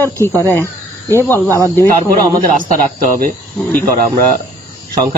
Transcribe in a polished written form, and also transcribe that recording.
কি করে এ বলবো আবার 2 তারপরে আমাদের আস্থা রাখতে হবে, কি করা, আমরা সংখ্যা।